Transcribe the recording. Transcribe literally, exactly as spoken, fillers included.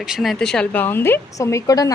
Collection అయితే చాలా బాగుంది. సో మీకు కూడా.